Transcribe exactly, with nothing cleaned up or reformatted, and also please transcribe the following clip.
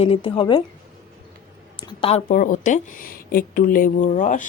নিতে হবে। তারপর ওতে একটু লেবুর রস।